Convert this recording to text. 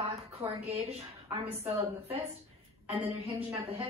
Back, core engaged, arm is still out in the fist, and then you're hinging at the hip.